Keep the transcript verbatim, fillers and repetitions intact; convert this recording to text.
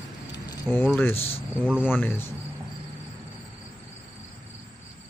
Old is old one is.